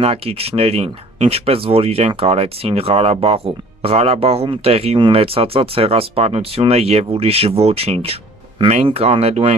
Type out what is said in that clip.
Բնակիչներին, ինչպես որ իրենք արեցին Ղարաբաղում։ Ղարաբաղում տեղի ունեցածը ցեղասպանություն է և ուրիշ ոչինչ։ Մենք անելու ենք։